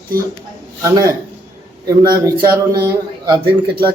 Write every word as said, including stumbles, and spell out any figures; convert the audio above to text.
અને એમના વિચારોને આધીન કેટલાક.